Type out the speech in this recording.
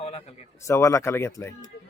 1.25 लाखाला घेतलाय.